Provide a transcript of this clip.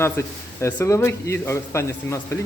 15 силових і остання 17 лінія.